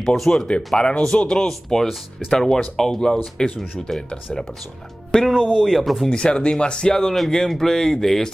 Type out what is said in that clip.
Por suerte para nosotros, pues Star Wars Outlaws es un shooter en tercera persona. Pero no voy a profundizar demasiado en el gameplay de este.